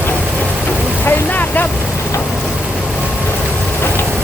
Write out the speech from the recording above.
ชัยนาทครับ